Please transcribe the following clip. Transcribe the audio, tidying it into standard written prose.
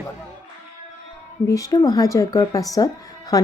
বিষ্ণু মহাযজ্ঞৰ পাছত।